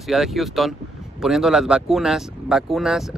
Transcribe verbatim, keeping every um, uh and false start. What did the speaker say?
Ciudad de Houston poniendo las vacunas, vacunas.